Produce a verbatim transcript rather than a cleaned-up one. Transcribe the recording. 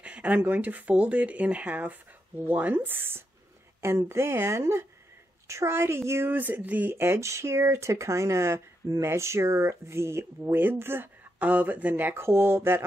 And I'm going to fold it in half once and then try to use the edge here to kind of measure the width of the neck hole that